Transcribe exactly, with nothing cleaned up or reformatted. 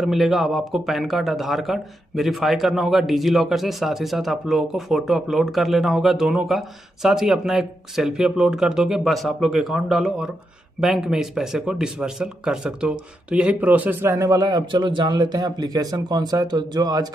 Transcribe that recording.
मिलेगा। अब आपको PAN card, Aadhaar card verify करना होगा डिजी लॉकर से, साथ ही साथ आप लोगों को फोटो अपलोड कर लेना होगा दोनों का, साथ ही अपना एक सेल्फी अपलोड कर दोगे, बस आप लोग अकाउंट डालो और बैंक में इस पैसे को डिसबर्सल कर सकते हो। तो यही प्रोसेस रहने वाला है। अब चलो जान लेते हैं एप्लीकेशन कौन सा है। तो जो आज।